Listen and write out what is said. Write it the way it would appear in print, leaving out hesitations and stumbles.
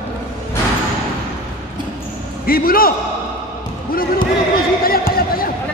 Gibulo! Bulo, bulo, bulo, bulo. Sige, kaya, kaya, kaya.